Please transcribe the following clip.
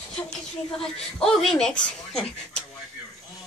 Or remix.